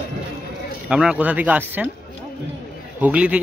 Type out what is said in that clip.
আপনারা কোথা থেকে আসছেন? হুগলি থেকে।